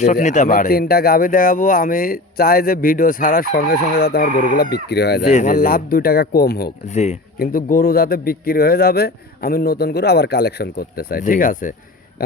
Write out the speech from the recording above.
নিতে পারে। তিনটা গাভী দেখাবো। আমি চাই যে ভিডিও ছাড়ার সঙ্গে সঙ্গে যাতে আমার গরুগুলো বিক্রি হয়ে যায়, আমার লাভ 2 টাকা কম হোক, কিন্তু গরু যাতে বিক্রি হয়ে যাবে, আমি নতুন গরু আবার কালেকশন করতে চাই, ঠিক আছে।